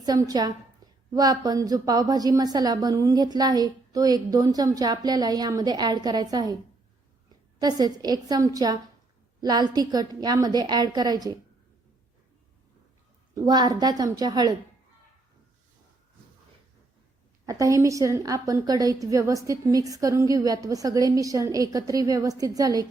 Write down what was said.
चमचा व आपण जो पावभाजी मसाला बनवून घेतला आहे तो 1-2 चमचा आपल्याला यामध्ये ॲड करायचा आहे. तसेच 1 चमचा लाल तिखट यामध्ये ॲड करायचे व अर्धा चमचा हळद. आता हे मिश्रण आपण कढईत व्यवस्थित मिक्स करून घेऊयात व सगळे मिश्रण एकत्रित व्यवस्थित झाले.